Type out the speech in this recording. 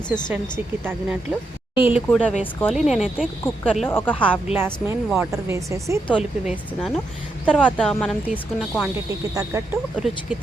కన్సిస్టెన్సీకి తగినట్లు నీళ్ళు కూడా వేసుకోవాలి. నేనైతే కుక్కర్లో ఒక half glass main water వేసేసి తొలిపి వేస్తున్నాను. తర్వాత మనం తీసుకున్న క్వాంటిటీకి తగ్గట్టు రుచికి.